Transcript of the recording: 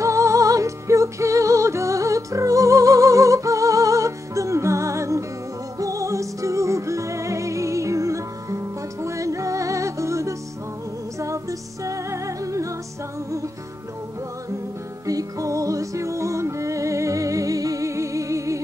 Armed, you killed a trooper, the man who was to blame. But whenever the songs of the Seine are sung, no one recalls your name.